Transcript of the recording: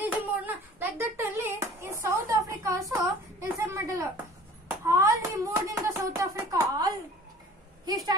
Moved. Like that only in South Africa also Nelson Mandela. All he moved in the South Africa. All he started.